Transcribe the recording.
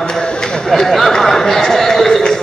Not mine. Hashtag Lizzie.